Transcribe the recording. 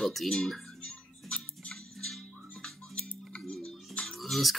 Aberdeen. This